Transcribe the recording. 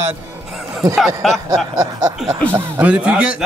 But if you get